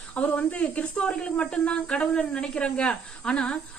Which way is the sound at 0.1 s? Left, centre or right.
Centre.